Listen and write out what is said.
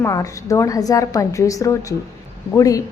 मार्च 2025 रोजी गुढी.